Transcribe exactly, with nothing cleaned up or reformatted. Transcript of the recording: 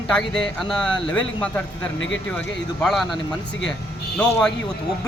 ಆಗಿದೆ ಅನ್ನೋ ಲೆವೆಲಿಗೆ ಮಾತಾಡ್ತಿದ್ದಾರೆ ನೆಗೆಟಿವ್ ಆಗಿ. ಇದು ಭಾಳ ನನ್ನ ಮನಸ್ಸಿಗೆ ನೋವಾಗಿ ಇವತ್ತು ಒಬ್ಬ.